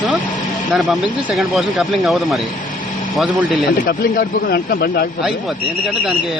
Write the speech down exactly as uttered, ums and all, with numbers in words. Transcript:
దాన్ని పంపించి second portion coupling అవ్వదు, మరి పాసిబిలిటీ లేదు. అంటే కప్లింగ్ ఆగిపోకుండా వెంటనే బండి ఆగిపోతుంది. ఆగిపోద్ది, ఎందుకంటే దానికి.